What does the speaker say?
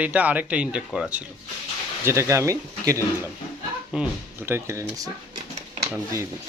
এটা আরেকটা ইনটেক করা ছিল, যেটাকে আমি কেটে নিলাম। দুটাই কেটে নিছি, এখন দিয়ে দিই।